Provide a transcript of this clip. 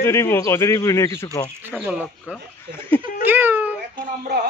ওদের রিভিউ নিয়ে কিছু কও। এখন আমরা।